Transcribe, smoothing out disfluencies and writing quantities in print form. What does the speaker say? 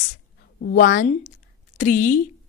1 3.